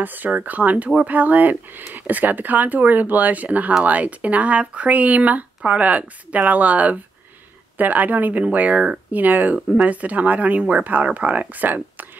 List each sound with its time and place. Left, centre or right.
0.0 s speech: right